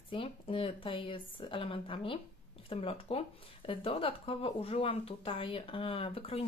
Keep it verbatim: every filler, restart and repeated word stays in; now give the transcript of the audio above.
Tej z elementami w tym bloczku. Dodatkowo użyłam tutaj wykrojnika.